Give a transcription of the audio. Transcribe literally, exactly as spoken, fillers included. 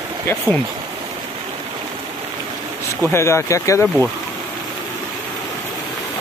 Aqui é fundo. Escorregar aqui a queda é boa.